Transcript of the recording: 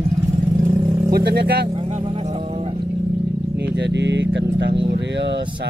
Punten ya, Kang. Oh. Nih jadi kentang uril.